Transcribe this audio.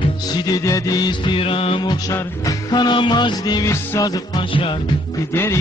Зи дидедиз тир ам ухшар, хьанамазди вич заз къаншар, диде.